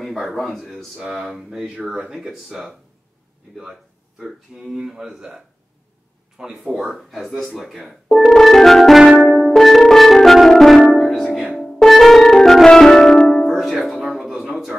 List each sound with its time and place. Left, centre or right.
0.0 s speech: centre
6.9 s speech: centre
8.3 s music: centre
14.2 s a sound: centre